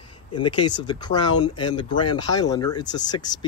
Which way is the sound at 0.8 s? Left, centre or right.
Centre.